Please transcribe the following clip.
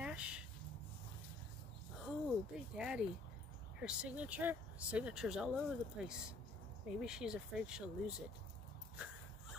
Ash. Oh, Big Daddy. Her signature? Signature's all over the place. Maybe she's afraid she'll lose it.